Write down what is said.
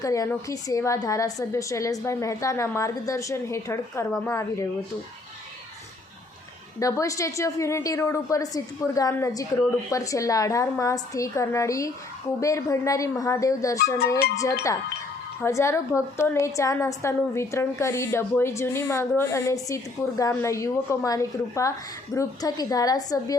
કરી અનોખી સેવા ધારાસભ્ય શૈલેષભાઈ મહેતાના માર્ગદર્શન હેઠળ કરવામાં આવી રહ્યું હતું. Dabhoi statue of unity road ઉપર સિદ્ધપુર ગામ નજીક રોડ ઉપર છેલ્લા 18 માસથી કરનાળી કુબેર ભંડારી મહાદેવ દર્શને જતા હજારો ભક્તોને ચા નાસ્તાનું વિતરણ કરી ડભોઈ, જૂની માંગરોળ અને સિદ્ધપુર ગામના યુવકો માની કૃપા ગ્રુપ થકી ધારાસભ્ય.